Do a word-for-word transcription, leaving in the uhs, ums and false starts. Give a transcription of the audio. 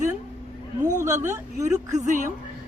Muğlalı Yörük kızıyım.